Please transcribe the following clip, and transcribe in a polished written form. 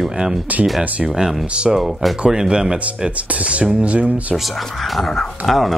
TSUM. So according to them, it's Tsum Tsums or something. I don't know.